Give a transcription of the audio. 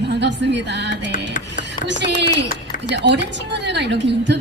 반갑습니다. 네. 혹시 이제 어린 친구들과 이렇게 인터뷰.